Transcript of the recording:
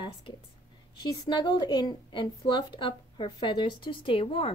Baskets. She snuggled in and fluffed up her feathers to stay warm.